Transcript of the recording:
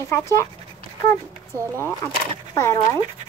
Face codițele, adică părul.